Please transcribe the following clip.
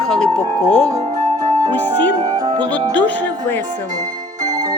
Їхали по колу. Усім було дуже весело.